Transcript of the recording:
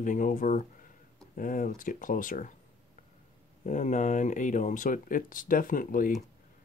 Moving over, let's get closer. 9, 8 ohms. So it's definitely